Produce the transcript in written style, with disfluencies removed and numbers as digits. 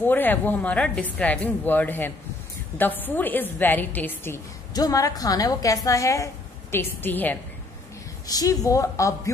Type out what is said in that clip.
है वो हमारा डिस्क्राइबिंग वर्ड है। The food is very tasty, जो हमारा खाना है वो कैसा है? टेस्टी है। She wore a